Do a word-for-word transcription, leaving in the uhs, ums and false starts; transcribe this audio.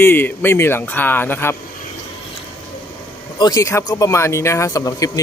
ที่ไม่มีหลังคานะครับ โอเคครับก็ประมาณนี้นะฮะสำหรับคลิปนี้